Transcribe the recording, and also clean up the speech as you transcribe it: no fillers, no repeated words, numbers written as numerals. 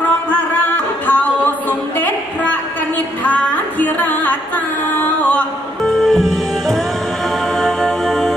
รองพระราชเผ่าสมเด็จพระกนิษฐาธิราชเจ้า